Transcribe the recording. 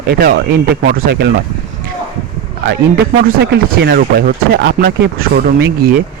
এটা intact motorcycle নয়। আর intact মোটরসাইকেলটি চেনার উপায় হচ্ছে আপনাকে শোরুমে গিয়ে।